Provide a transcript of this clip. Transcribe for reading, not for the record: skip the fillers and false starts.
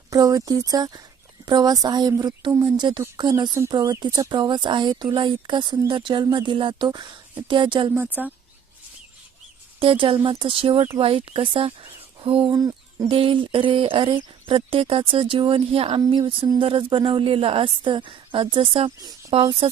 प्रवृत्तीचा प्रवास आहे. मृत्यू म्हणजे दुःख नसून प्रवृत्तीचा प्रवास आहे. तुला इतका सुंदर जन्म दिला तो त्या जन्माचा शेवट वाईट कसा होऊन देईल रे? अरे, प्रत्येकाचं जीवन हे आम्ही सुंदरच बनवलेलं असतं. जसा पावसाचा.